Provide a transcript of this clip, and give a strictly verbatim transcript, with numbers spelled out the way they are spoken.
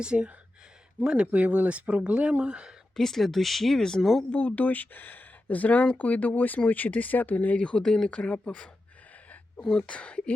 У мене появилась проблема. Після дощів і знов був дощ. Зранку і до восьмої чи десятої навіть години крапав. От, і